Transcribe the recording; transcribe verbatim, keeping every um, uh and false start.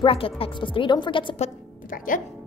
Bracket x plus three. Don't forget to put the bracket.